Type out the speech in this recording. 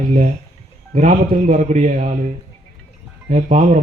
இல்லை, கிராமத்திலிருந்து வரக்கூடிய ஆள், பாமர.